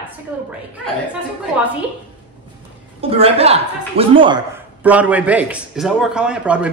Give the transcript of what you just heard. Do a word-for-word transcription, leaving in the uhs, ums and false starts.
Let's take a little break. All right, let's have some coffee. We'll be right back with more Broadway Bakes. Is that what we're calling it? Broadway